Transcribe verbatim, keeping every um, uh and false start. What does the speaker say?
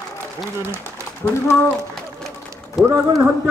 그리고 고락을 함께.